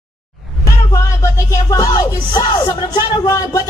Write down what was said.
Try to run, but they can't run like this. Some of them try to run, but